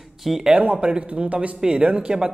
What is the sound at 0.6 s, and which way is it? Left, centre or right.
Speech, right.